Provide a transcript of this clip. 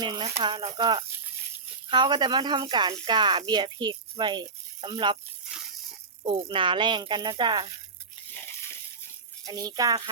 หนึ่งนะคะ แล้วก็ เขาก็จะมาทำการกาเบี้ยพริกไว้สำหรับ ปลูกหนาแรงกันนะจ๊ะ อันนี้กล้า